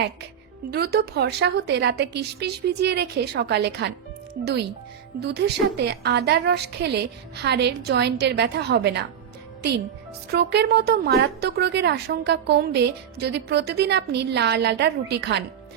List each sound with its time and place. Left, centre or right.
0.7 s speech: right
10.3 s speech: right